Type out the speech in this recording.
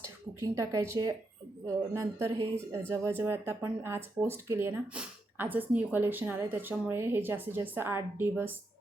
Booking टाकायचे नंतर हे जवळजवळ आता आपण आज पोस्ट केली आहे ना, आजच न्यू कलेक्शन आलं आहे, त्याच्यामुळे हे जास्तीत जास्त 8 दिवस.